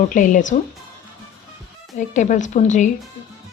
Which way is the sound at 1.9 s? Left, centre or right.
Left.